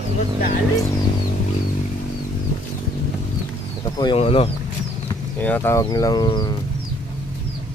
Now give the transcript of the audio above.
Ito po yung ano, yung tinatawag nilang.